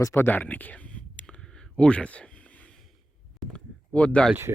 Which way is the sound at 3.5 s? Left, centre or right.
Left.